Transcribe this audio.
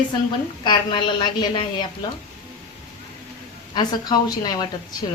बेसन पण कारणाला लागलेलं आहे आपलं, असं खाऊशी नाही वाटत शिळ.